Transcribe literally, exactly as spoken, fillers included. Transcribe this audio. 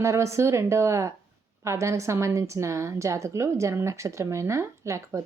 పునర్వసు రెండవ పాదానికి సంబంధించిన జాతకులు జన్మ నక్షత్రమైన లేకపోతే.